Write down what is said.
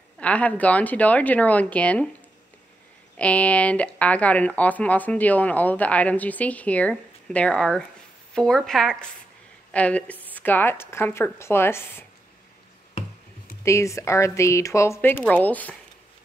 I have gone to Dollar General again, and I got an awesome, awesome deal on all of the items you see here. There are 4 packs of Scott Comfort Plus. These are the 12 big rolls.